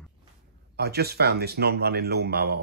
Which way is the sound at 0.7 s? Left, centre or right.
Right.